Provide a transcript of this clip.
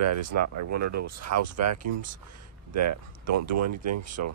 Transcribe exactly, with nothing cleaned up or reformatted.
That it's not like one of those house vacuums that don't do anything. So.